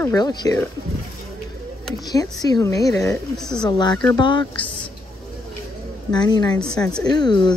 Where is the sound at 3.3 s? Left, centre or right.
Centre.